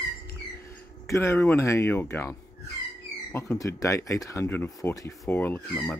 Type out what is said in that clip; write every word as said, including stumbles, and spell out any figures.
Good everyone, how you all going? Welcome to day eight hundred forty-four, looking at my